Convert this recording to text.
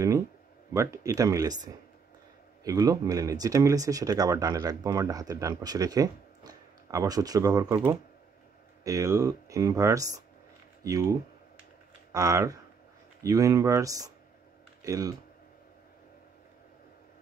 মেলেনি, বাট এটা মিলেছে, এগুলো মেলেনি। যেটা মিলেছে সেটাকে আবার ডানে রাখবো, আমার হাতের ডান পাশে রেখে আবার সূত্র ব্যবহার করব, L inverse U R U inverse L।